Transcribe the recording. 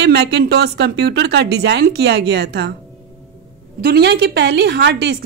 Macintosh computer का design किया गया था। दुनिया की पहली हार्ड डिस्क